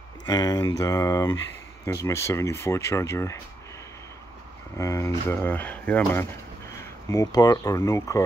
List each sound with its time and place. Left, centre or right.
0.3 s speech: centre
4.7 s speech: centre